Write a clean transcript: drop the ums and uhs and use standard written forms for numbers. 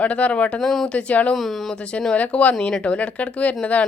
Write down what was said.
അവിടെ തറവാട്ടിൽ നിന്ന് മുത്തച്ചിയാളും മുത്തച്ഛനും ഓലൊക്കെ വന്നീന് കേട്ടോ. ഓല് ഇടയ്ക്കിടയ്ക്ക് വരുന്നതാണ്.